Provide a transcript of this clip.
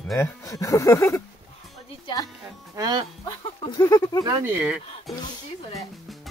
ね。おじいちゃん。何？気持ちいいそれ。